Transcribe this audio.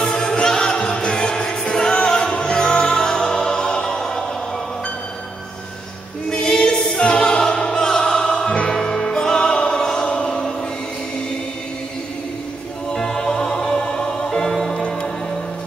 Hace rato que te extrañaba, mi samba para olvidar.